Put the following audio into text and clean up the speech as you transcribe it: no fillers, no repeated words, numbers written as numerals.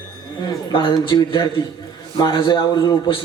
महाराजांचे विद्यार्थी महाराज आवर्जून उपस्थित.